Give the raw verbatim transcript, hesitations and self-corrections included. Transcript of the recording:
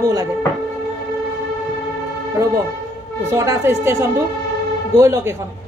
লাগে। ৰ'ব, ওচৰতে আছে ষ্টেচনটো, গৈ লওক এইখন।